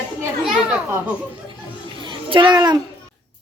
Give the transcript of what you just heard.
চলে গেলাম।